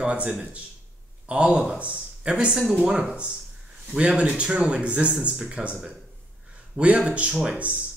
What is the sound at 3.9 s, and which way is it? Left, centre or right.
Speech, centre.